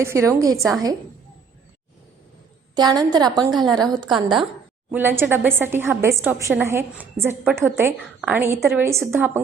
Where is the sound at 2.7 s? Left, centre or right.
Centre.